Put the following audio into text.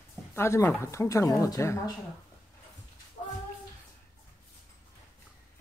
따지 말고 통째로 먹어도 돼. 마셔라.